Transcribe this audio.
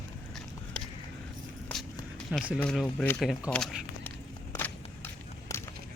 నర్సులు బ్రేక్ అయిన కార్.